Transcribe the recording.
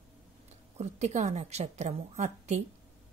కృత్తికా నక్షత్రము అత్తి.